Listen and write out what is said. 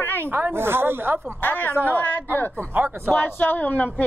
I ain't even from here. I'm from Arkansas. I have no idea. I'm from Arkansas. Boy, show him them pictures.